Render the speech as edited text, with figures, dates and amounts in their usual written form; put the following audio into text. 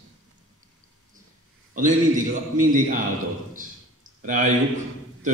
A nő mindig, mindig áldott. Rájuk.